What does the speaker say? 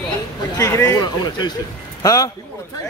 I want to taste it. Huh?